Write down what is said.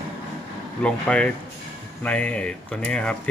ลงไป ในตัวนี้ครับ